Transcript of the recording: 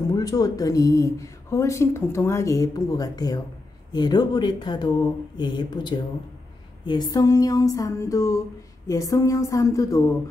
물 주었더니 훨씬 통통하게 예쁜 것 같아요. 예, 러브레타도 예, 예쁘죠. 예, 성령 삼두, 예, 성령 삼두도.